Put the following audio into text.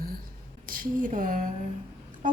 7월.